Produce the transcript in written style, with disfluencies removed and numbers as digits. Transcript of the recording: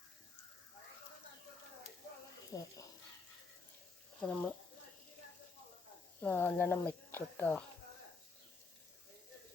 നമ്മൾ നാലെണ്ണം വെച്ചിട്ടോ.